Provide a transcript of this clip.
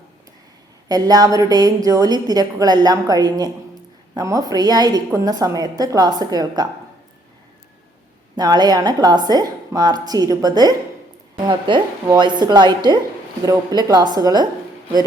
എല്ലാവരുടെയും ജോലി തിരക്കുകളെല്ലാം കഴിഞ്ഞ് നമ്മൾ ഫ്രീ ആയിരിക്കുന്ന സമയത്ത് ക്ലാസ് കേൾക്കാം. നാളെയാണ് ക്ലാസ്, മാർച്ച് 20. നിങ്ങൾക്ക് വോയിസുകളായിട്ട് ഗ്രൂപ്പിൽ ക്ലാസ്സുകൾ വരും.